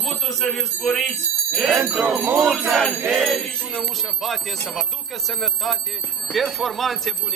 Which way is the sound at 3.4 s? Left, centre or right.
Centre.